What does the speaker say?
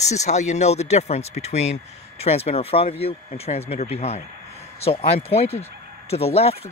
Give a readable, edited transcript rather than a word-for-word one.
This is how you know the difference between transmitter in front of you and transmitter behind. So I'm pointed to the left.